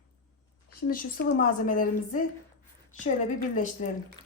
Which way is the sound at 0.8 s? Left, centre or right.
Left.